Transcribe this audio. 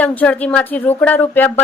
ઝડતીમાંથી રોકડા રૂપિયા.